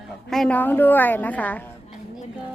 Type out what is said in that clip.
ให้น้องด้วยนะคะ อันนี้ก็